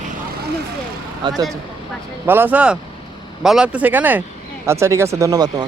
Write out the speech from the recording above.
আচ্ছা আচ্ছা, ভালো আছো? ভালো লাগতেছে এখানে? আচ্ছা ঠিক আছে, ধন্যবাদ তোমাকে।